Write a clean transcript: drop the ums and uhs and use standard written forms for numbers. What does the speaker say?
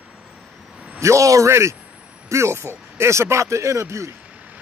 You're already beautiful. It's about the inner beauty.